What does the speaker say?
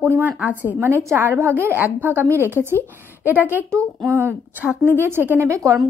পরিমাণ আছে, মানে 4 ভাগের 1 ভাগ আমি রেখেছি। এটাকে একটু ছাঁকনি দিয়ে ছেঁকে নেবে, গরম।